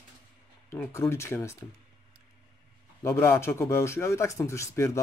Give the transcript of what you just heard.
No, króliczkiem jestem. Dobra, Chocobo, ja i tak stąd już spierda.